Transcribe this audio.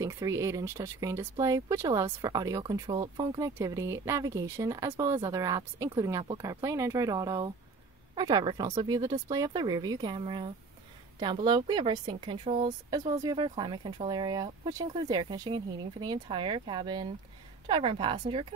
Sync 3 8-inch touchscreen display, which allows for audio control, phone connectivity, navigation, as well as other apps, including Apple CarPlay and Android Auto. Our driver can also view the display of the rear view camera. Down below, we have our sync controls, as well as we have our climate control area, which includes air conditioning and heating for the entire cabin. Driver and passenger can